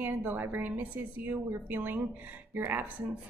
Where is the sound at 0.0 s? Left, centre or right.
Right.